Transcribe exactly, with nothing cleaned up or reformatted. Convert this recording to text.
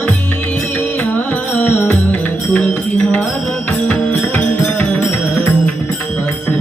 तुलसी हार गळा.